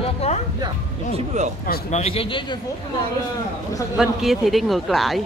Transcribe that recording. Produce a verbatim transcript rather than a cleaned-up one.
Ja, in principe wel. Maar ik eet deze even op en dan... Bên kia thì đi ngược lại.